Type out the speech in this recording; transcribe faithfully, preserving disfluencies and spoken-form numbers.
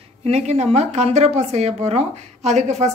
இன்றைக்கி நம்ம கந்தரப்பம் செய்ய போகிறோம். அதுக்கு ஃபஸ்ட்.